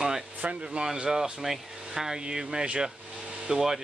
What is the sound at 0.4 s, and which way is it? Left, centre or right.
Speech, right.